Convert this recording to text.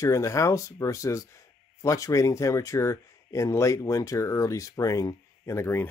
In the house versus fluctuating temperature in late winter, early spring in a greenhouse.